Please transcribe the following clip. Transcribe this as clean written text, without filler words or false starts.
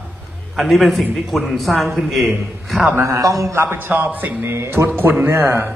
อันนี้เป็นสิ่งที่คุณสร้างขึ้นเอง ครับ นะฮะ ต้องรับผิดชอบสิ่งนี้ ชุดคุณเนี่ย